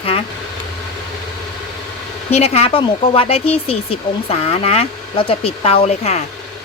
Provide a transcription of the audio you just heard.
คะ นี่นะคะป้าหมูก็วัดได้ที่ 40 องศานะ เราจะปิดเตาเลยค่ะ